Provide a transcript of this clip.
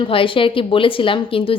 ভয়েসে আর কি বলেছিলাম, কিন্তু।